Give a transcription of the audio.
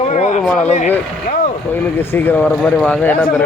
போதுமான அளவுக்கு கோயிலுக்கு சீக்கிரம் வர மாதிரி வாங்க. ஏன்னா இந்த